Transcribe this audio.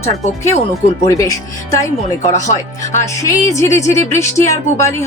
পক্ষে অনুকূল পরিবেশ, তাই মনে করা হয়। আর সেই ঝিরিঝিরি বৃষ্টি আর পূবালি।